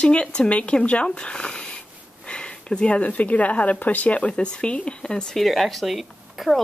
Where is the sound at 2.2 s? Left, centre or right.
Left.